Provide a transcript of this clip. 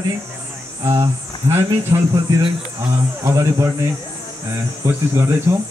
हामी छलफलतिरै अगाडि बढ्ने कोसिस गर्दैछौँ।